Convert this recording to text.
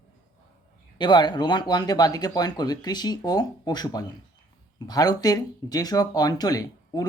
এবার রোমান 1 দিয়ে বাঁদিকে পয়েন্ট করবে কৃষি ও পশুপালন। ভারতের যেসব অঞ্চলে